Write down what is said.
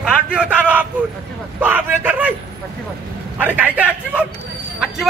आज भी बता रहा हूँ आपको, तो आप ये कर रहे। अरे कहीं का अच्छी बात, अच्छी।